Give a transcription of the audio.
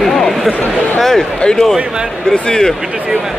Hey, how you doing? How are you, man? Good to see you. Good to see you, man.